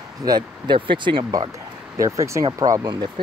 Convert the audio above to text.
That they're fixing a bug. They're fixing a problem. They're